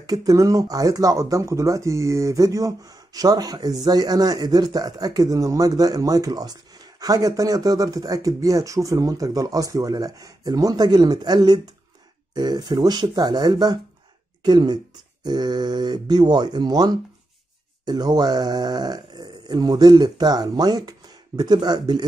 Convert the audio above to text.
اتاكدت منه. هيطلع قدامكم دلوقتي فيديو شرح إزاي أنا قدرت اتاكد ان المايك ده المايك الأصلي. حاجة تانية تقدر تتأكد بيها تشوف المنتج ده الأصلي ولا لا، المنتج اللي متقلد في الوش بتاع العلبة كلمة BYM1 اللي هو الموديل بتاع المايك بتبقى.